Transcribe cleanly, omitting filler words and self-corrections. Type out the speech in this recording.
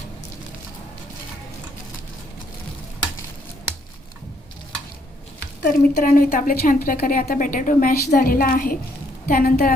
तर मित्रांनो, इथं आपल्या छान प्रकारे आता बटाटो मॅश झालेला आहे. त्यानंतर.